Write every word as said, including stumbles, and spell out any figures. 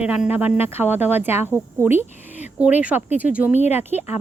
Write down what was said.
রান্না বান্না খাওয়া দাওয়া যা হোক করি, করে সব কিছু জমিয়ে রাখি।